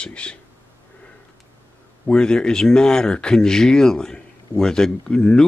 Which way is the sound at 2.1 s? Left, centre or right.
Centre.